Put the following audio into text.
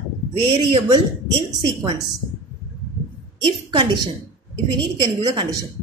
Variable in sequence. If condition. If you need, you can give the condition.